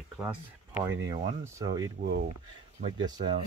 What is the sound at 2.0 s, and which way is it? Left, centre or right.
Speech, right.